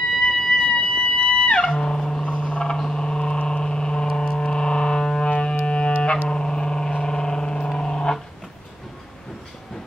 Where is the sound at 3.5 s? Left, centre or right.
Left.